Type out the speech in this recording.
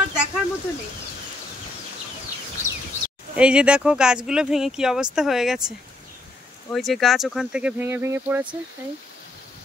দেখার মতো নেই। এই যে দেখো গাছগুলো ভেঙে কি অবস্থা হয়ে গেছে। ওই যে গাছ ওখান থেকে ভেঙে ভেঙে পড়েছে। এই।